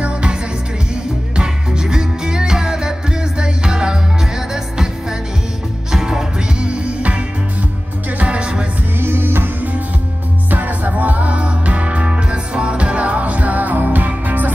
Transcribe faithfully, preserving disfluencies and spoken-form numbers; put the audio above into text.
Des inscrits, j'ai vu qu'il y avait plus de Yolande que de Stéphanie. J'ai compris que j'avais choisi, sans le savoir, le soir de l'âge d'or.